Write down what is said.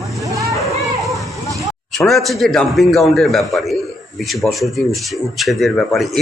শোনা যাচ্ছে যে ডাম্পিং গ্রাউন্ডের ব্যাপারে, কিছু বসতি উচ্ছেদের ব্যাপারে।